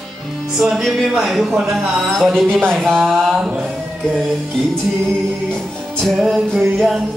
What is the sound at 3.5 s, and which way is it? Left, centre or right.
Music, centre.